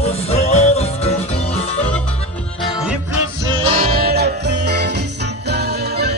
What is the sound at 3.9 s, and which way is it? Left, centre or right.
Music, right.